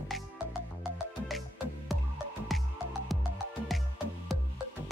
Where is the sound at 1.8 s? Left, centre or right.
Centre.